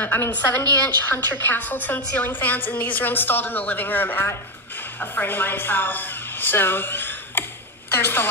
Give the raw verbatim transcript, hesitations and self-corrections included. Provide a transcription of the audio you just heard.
I mean seventy inch Hunter Castleton ceiling fans, and these are installed in the living room at a friend of mine's house. So there's the